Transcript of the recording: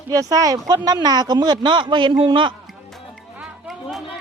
เลี้ยวซ้ายคนน้ำหนาก็มืดเนาะว่าเห็นหุงเนาะ